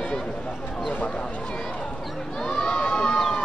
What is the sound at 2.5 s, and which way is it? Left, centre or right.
Crowd, centre.